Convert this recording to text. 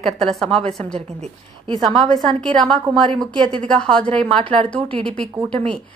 కార్యకర్తల సమావేశం జరిగింది. ఈ సమావేశానికి రమాకుమారి ముఖ్య అతిథిగా హాజరై మాట్లాడుతూ టీడీపీ కూటమి